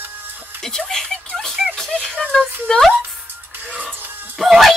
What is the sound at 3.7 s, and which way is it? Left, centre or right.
Music, centre.